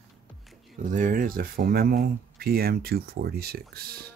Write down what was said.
So there it is, the Phomemo PM246.